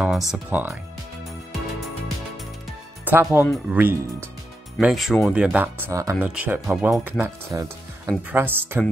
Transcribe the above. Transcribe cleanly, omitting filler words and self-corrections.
Power supply. Tap on Read. Make sure the adapter and the chip are well connected and press